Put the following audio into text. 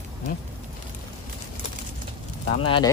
Ừ. Tạm để.